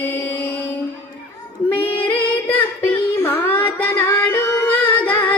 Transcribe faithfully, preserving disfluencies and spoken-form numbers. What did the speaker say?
ಮೇರೆ ತಪ್ಪಿ ಮಾತನಾಡುವಾಗ.